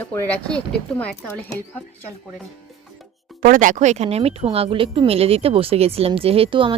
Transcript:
করে রাখি, একটু একটু মায়ের তাহলে হেল্প হবে, চল করে নিই। পরে দেখো এখানে আমি ঠোঙাগুলো একটু মেলে দিতে বসে গেছিলাম, যেহেতু।